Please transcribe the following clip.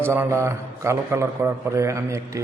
জানালা কালো কালার করার পরে আমি একটি